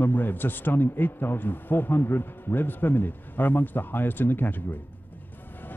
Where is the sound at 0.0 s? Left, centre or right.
Left.